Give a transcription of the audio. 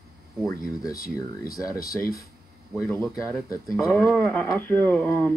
for you this year. Is that a safe way to look at it, that things are? I feel,